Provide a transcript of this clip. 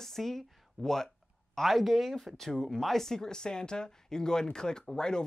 See what I gave to my Secret Santa, you can go ahead and click right over.